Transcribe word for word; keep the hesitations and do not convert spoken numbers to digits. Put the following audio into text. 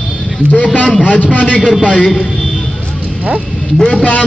जो काम भाजपा नहीं कर पाई वो काम।